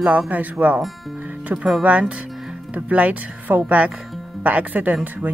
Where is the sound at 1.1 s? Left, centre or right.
Right.